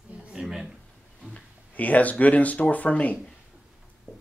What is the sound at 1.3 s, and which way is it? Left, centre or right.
Speech, left.